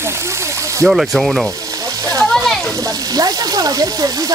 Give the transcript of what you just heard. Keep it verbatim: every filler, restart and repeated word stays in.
Ya olakisa ngo nao.